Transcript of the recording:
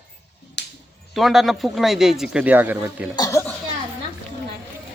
तोंडानं फूक नाही द्यायची कधी अगरबत्तीला.